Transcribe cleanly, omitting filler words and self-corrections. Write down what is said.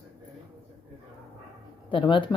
తర్వాత.